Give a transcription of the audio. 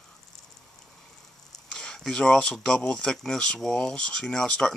These are also double thickness walls. See, now it's starting